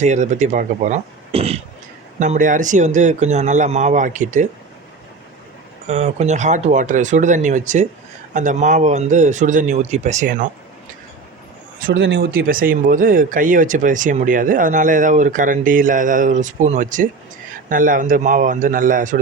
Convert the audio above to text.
செய்கிறத பற்றி பார்க்க போகிறோம். நம்முடைய அரிசியை வந்து கொஞ்சம் நல்லா மாவாக்கிட்டு கொஞ்சம் ஹாட் வாட்ரு சுடு தண்ணி வச்சு அந்த மாவை வந்து சுடு தண்ணி ஊற்றி பிசையணும். சுடு தண்ணி ஊற்றி பிசையும் போது கையை வச்சு பிசைய முடியாது. அதனால் ஏதாவது ஒரு கரண்டி இல்லை ஏதாவது ஒரு ஸ்பூன் வச்சு நல்லா வந்து மாவை வந்து நல்லா சுடு.